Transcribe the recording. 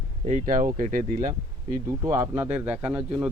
এইটাও কেটে দিলাম। এই দুটো আপনাদের দেখানোর জন্য।